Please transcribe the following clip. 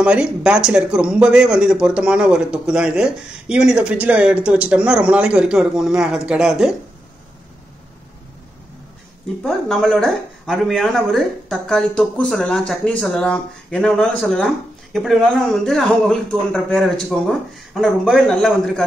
மாதிரி பேச்சுலருக்கு ரொம்பவே வந்து இது பொருத்தமான ஒரு தொக்கு தான் இது. ஈவன் இதை ஃப்ரிட்ஜில் எடுத்து வச்சிட்டோம்னா ரொம்ப நாளைக்கு வரைக்கும் இருக்கும், ஒன்றுமே ஆகாது, கெடாது. இப்போ நம்மளோட அருமையான ஒரு தக்காளி தொக்கு சொல்லலாம், சட்னி சொல்லலாம், என்ன வேணாலும் சொல்லலாம், எப்படி வேணாலும் வந்து அவங்கவுங்களுக்கு தோன்ற பேரை வச்சுக்கோங்க. ஆனால் ரொம்பவே நல்லா வந்திருக்கு.